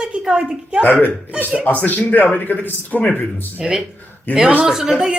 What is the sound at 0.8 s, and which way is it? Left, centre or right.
A man's voice, left.